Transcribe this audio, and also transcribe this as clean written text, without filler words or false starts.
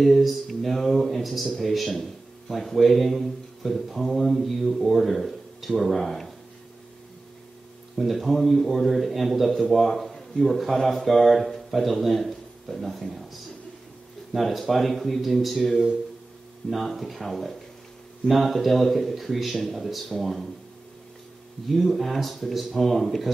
Is no anticipation like waiting for the poem you ordered to arrive. When the poem you ordered ambled up the walk, you were caught off guard by the limp, but nothing else. Not its body cleaved in two, not the cowlick, not the delicate accretion of its form. You asked for this poem because